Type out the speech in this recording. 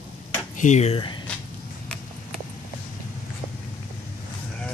Here.